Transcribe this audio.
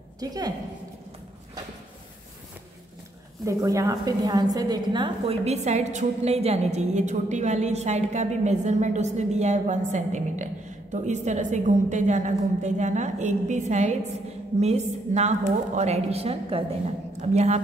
ठीक है, देखो यहाँ पे ध्यान से देखना, कोई भी साइड छूट नहीं जानी चाहिए। ये छोटी वाली साइड का भी मेजरमेंट उसने दिया है 1 सेंटीमीटर। तो इस तरह से घूमते जाना घूमते जाना, एक भी साइड मिस ना हो और एडिशन कर देना। अब यहाँ।